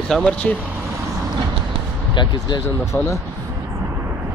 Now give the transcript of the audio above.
Хамърчи. Как изглеждам на фона?